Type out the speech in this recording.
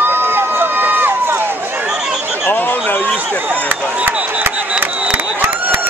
Oh, no, you stepped in there, buddy.